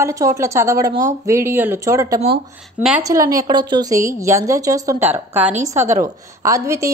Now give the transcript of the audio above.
చోట్ల చదవడము, వీడియోలు చూడటము, మ్యాచ్లను ఎక్కడో చూసి ఎంజాయ్ చేస్తుంటారు. కానీ సదరు అద్వితీయ.